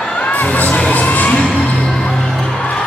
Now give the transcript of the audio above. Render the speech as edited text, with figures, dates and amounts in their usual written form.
10 seconds to shoot.